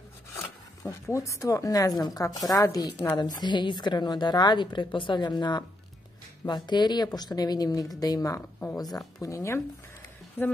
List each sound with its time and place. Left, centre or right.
0.4 s speech: left
3.2 s a woman's voice: left